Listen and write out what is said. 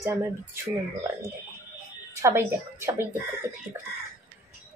আমার বিচ্ছু number one. দেখো সবাই, দেখো সবাই, দেখো দেখো দেখো।